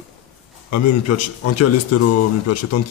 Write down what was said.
A me mi piace, anche all'estero mi piace.